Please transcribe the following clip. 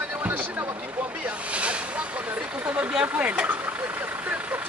Wanashinda wakikwambia ati wako na Kwa sababu ya kwenda.